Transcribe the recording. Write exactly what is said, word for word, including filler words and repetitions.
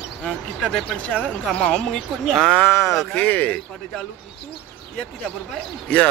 Kita daripada Syara enggak mau mengikutnya. Ah, okey. Daripada jalur itu ia tidak berbaik. Ya.